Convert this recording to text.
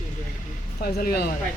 పైసలు కావాలి.